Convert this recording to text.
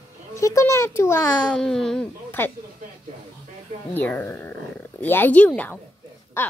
You're gonna have to, put your, yeah, you know. Oh.